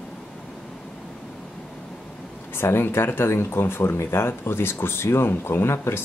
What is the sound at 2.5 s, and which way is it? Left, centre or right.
Speech, left.